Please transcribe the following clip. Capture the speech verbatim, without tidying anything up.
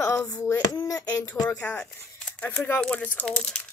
Of Litten and Torracat. I forgot what it's called.